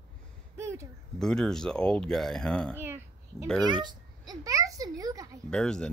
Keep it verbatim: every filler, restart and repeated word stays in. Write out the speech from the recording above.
Booter. Booter's the old guy, huh? Yeah. And Bear's, Bear's, and Bear's the new guy. Bear's the